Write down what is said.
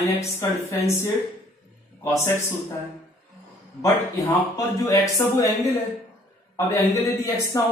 X का differentiate cos x होता है, बट यहां पर जो x है वो एंगल है। अब एंगल यदि x ना हो।